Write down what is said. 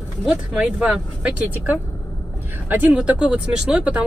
Вот мои два пакетика. Один вот такой вот смешной, потому